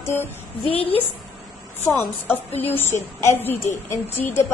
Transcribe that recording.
Various forms of pollution every day and read about.